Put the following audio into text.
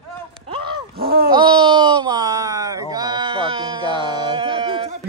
Oh my god. Oh my fucking god.